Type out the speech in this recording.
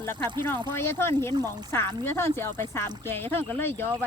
ละค่ะพี่น้องเพราะยายท่อนเห็นหมองสามยายท่อนสิเอาไปสามแกยายท่อนก็เลยย่อไว้